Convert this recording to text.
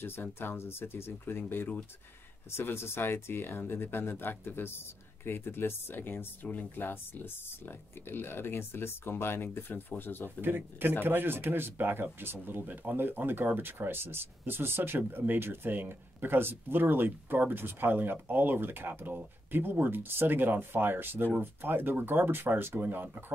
And towns and cities, including Beirut, civil society and independent activists created lists against ruling class lists, like against the list combining different forces of the Can I just back up just a little bit on the garbage crisis? This was such a major thing because literally garbage was piling up all over the capital. People were setting it on fire, so there were garbage fires going on across.